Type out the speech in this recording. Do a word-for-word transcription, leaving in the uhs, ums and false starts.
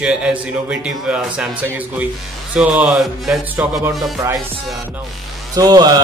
As innovative uh, Samsung is going. So uh, let's talk about the price uh, now. So uh,